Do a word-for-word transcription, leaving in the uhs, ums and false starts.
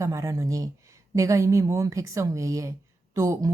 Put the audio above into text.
말하노니 내가 이미 모은 백성 외에 또.